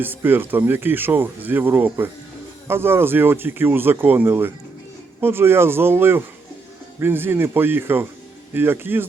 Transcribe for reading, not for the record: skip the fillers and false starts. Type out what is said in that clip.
Спиртом, який йшов з Європи. А зараз його тільки узаконили. Отже, я залив бензин і поїхав. І як їздив.